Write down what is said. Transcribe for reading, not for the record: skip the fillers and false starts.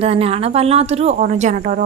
തന്നെയാണ്. വല്ലാത്തൊരു ഓറഞ്ചാണ് കേട്ടോ.